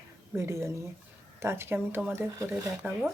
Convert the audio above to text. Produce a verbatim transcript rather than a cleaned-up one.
Video নিয়ে। তো আজকে আমি তোমাদের করে দেখাবো।